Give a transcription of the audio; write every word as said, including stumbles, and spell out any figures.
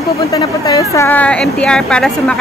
Pupunta na po tayo sa M T R para sumakay.